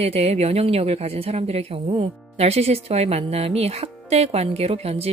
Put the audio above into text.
대해 면역력을 가진 사람들의 경우 나르시시스트와의 만남이 학대 관계로 변질.